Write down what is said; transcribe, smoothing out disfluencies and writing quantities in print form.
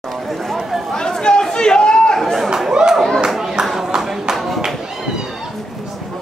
Let's go, Seahawks!